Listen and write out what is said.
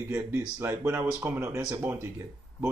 Get this. Like when I was coming up, dem seh Bounty get.